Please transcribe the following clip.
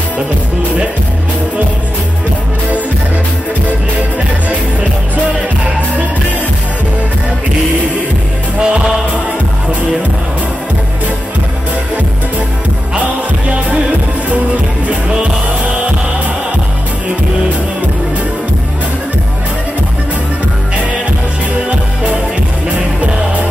Dat was voor hem de grootste kans. Spreekt uit zijn Frans, komt in. Ik hou van jou. Als ik jou kus, voel ik een warme. En als je lacht, dan is mijn dag.